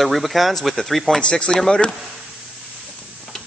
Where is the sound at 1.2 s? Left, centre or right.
Centre.